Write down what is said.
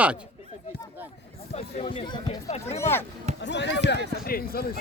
Приймай! Рухайся!